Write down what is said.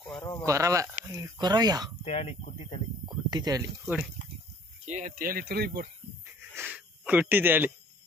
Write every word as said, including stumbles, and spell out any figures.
குறவை. குறவையா? தேலி, குட்டி தேலி. குட்டி தேலி போடு. ஏ தேலி திருவி போடு. குட்டி தேலி.